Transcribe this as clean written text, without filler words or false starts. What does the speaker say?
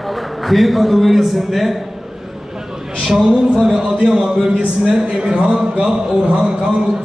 Kıyı kategorisinde Şanlıurfa ve Adıyaman bölgesinden Emirhan Gap, Orhan Kan.